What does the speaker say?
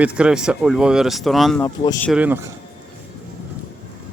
Відкрився у Львові ресторан на площі Ринок.